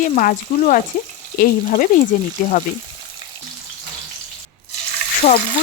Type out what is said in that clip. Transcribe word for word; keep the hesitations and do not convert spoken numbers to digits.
মাছগুলো আছে এইভাবে ভেজে নিতে হবে। সবগুলো।